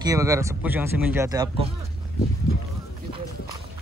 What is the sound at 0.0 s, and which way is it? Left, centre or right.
Speech, centre.